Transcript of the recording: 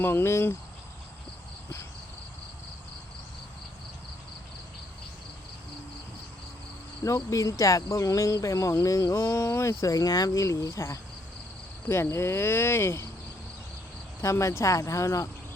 หม่องหนึ่ง นกบินจากหม่องหนึ่งไปหม่องหนึ่งโอ้ย สวยงามอีหลีค่ะ เพื่อนเอ้ย ธรรมชาติเฮาเนาะ